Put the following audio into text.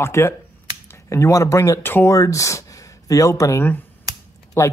It, and you want to bring it towards the opening like